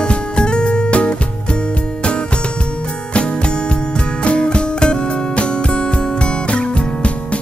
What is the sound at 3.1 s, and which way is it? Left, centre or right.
Music, left.